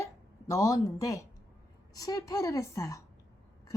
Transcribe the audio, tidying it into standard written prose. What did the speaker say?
넣었는데 실패를 했어요.